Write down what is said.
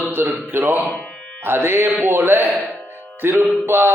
கொடுத்திருக்கிறோம். அதே போல.